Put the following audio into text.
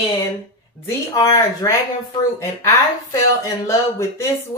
In DR Dragonfruit, and I fell in love with this